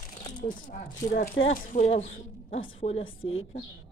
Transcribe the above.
Vou tirar até as folhas secas.